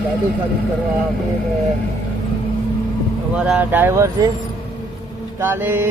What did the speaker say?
ગાડી ખાલી કરવા અમે અમારા ડ્રાઈવર છે. કાલે.